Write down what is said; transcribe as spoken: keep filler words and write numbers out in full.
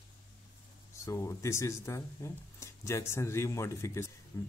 So this is the uh, Jackson Reeve modification.